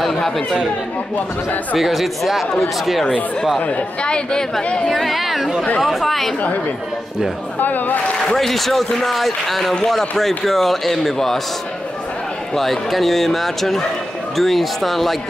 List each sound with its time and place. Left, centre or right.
0.0 s speech: centre
1.1 s speech: left
1.8 s a man's voice: centre
3.5 s speech: left
4.8 s a man's voice: centre
7.6 s speech: left
8.4 s a man's voice: centre
12.5 s a man's voice: centre